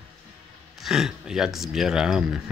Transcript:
Jak zbieramy.